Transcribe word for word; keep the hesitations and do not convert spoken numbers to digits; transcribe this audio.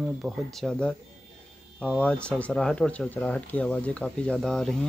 में बहुत ज़्यादा आवाज़, सरसराहट और चरचराहट की आवाज़ें काफ़ी ज़्यादा आ रही हैं।